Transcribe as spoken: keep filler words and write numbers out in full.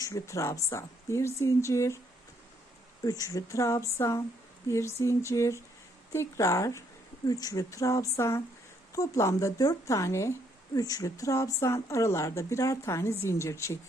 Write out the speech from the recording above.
Üçlü trabzan, bir zincir, üçlü trabzan, bir zincir, tekrar üçlü trabzan, toplamda dört tane üçlü trabzan, aralarda birer tane zincir çekiyorum.